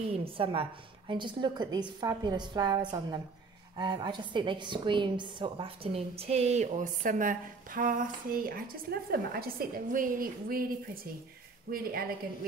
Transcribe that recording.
Summer. And just look at these fabulous flowers on them. I just think they scream sort of afternoon tea or summer party. I just love them. I just think they're really, really pretty, really elegant.